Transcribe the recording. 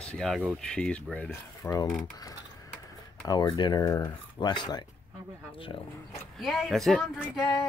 Asiago cheese bread from our dinner last night. So yay, that's it. Laundry day.